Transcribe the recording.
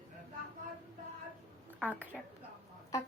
Akrep.